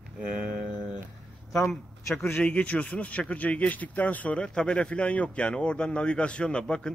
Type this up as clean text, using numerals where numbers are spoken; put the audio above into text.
Tam Çakırca'yı geçiyorsunuz. Çakırca'yı geçtikten sonra tabela falan yok yani. Oradan navigasyonla bakın.